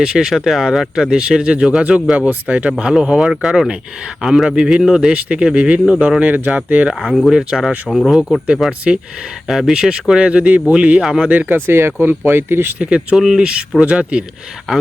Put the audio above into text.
দেশের সাথে আর একটা দেশের যে যোগাযোগ ব্যবস্থা, এটা ভালো হওয়ার কারণে আমরা বিভিন্ন দেশ থেকে বিভিন্ন ধরনের জাতের আঙ্গুরের চারা সংগ্রহ করতে পারছি। বিশেষ করে যদি বলি, আমাদের কাছে এখন 35 থেকে 40 প্রজাতির।